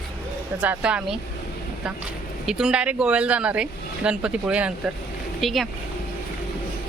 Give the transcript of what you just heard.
तर जातोय आम्ही आता इथून डायरेक्ट गोव्याला जाणार आहे गणपतीपुळे नंतर. ठीक आहे.